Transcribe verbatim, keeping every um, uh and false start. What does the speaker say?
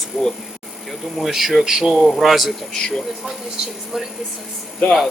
Згодний. Я думаю, що якщо в разі там, що Ви згодні з чим? Змиритися з Да,